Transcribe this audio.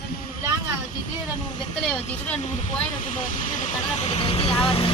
2-3 விலாங்கா வச்சுட்டு, 2-3 வெத்தலையை வச்சுக்கிட்டு, 2-3 கோயிலை வச்சுக்கிட்டு, 2 கடலை பக்கத்தை வச்சு வியாபாரம்.